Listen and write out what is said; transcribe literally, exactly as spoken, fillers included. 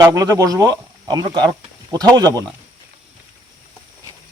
আগরতলাতে বসবো, আমরা আর কোথাও যাব না।